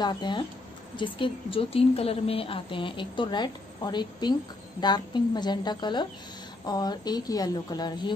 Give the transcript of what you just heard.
आते हैं जिसके जो तीन कलर में आते हैं, एक तो रेड और एक pink, dark pink magenta colour और एक येलो कलर। ये।